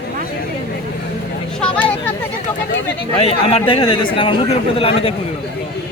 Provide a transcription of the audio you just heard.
সবাই এখান থেকে টোকেন নেবেন। ভাই, আমার দেখা যাইতেছে না, আমার মুখের উপরে দিলে আমি দেখবো।